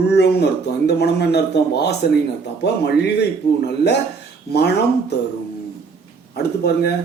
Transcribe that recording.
உள்ளம்னு அர்த்தம். இந்த மனம்னா என்ன அர்த்தம்? வாசனைன்னு அர்த்தம். அப்ப மல்லிகை பூ நல்ல மனம் தரும். அடுத்து பாருங்க.